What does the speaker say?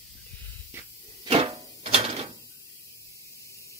(no speech)